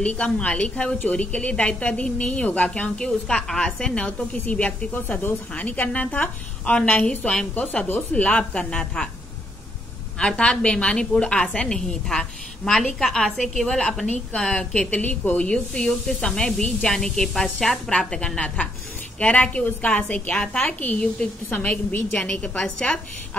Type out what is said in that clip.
का मालिक है वो चोरी के लिए दायित्वाधीन नहीं होगा, क्योंकि उसका आशय न तो किसी व्यक्ति को सदोष हानि करना था और न ही स्वयं को सदोष लाभ करना था, अर्थात बेईमानीपूर्ण आशय नहीं था। मालिक का आशय केवल अपनी केतली को युक्त युक्त समय बीत जाने के पश्चात प्राप्त करना था। कह रहा कि उसका आशय क्या था कि युक्त युक्त समय बीत जाने के पश्चात।